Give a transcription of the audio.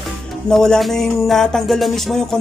Nawala na yung natanggal na mismo yung